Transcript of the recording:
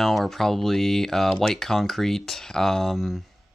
Are probably white concrete.